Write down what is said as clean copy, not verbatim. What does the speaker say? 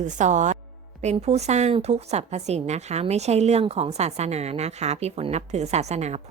ซอสเป็นผู้สร้างทุกสรรพสิ่งนะคะ ไม่ใช่เรื่องของศาสนานะคะ พี่ฝนนับถือศาสนา